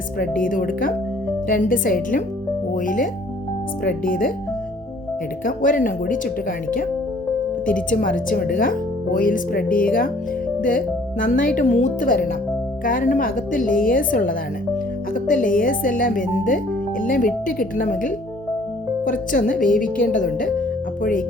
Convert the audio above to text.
Spread ചെയ്ത് കൊടുക്കാം. രണ്ട് സൈഡിലും ഓയിൽ സ്പ്രെഡ് ചെയ്ത് എടുക്കാം. ഒരെണ്ണം കൂടി ചുട്ട് കാണിക്കാം. തിരിച്ച് മറിച്ചും ഇടുക. ഓയിൽ സ്പ്രെഡ് ചെയ്യുക. ഇത് നന്നായിട്ട് മൂത്ത് വരണം, കാരണം അകത്ത് ലെയേഴ്സ് ഉള്ളതാണ്. അകത്തെ ലെയേഴ്സ് എല്ലാം വെന്ത് എല്ലാം വിട്ട് കിട്ടണമെങ്കിൽ കുറച്ചൊന്ന് വേവിക്കേണ്ടതുണ്ട്. അപ്പോഴേക്കും.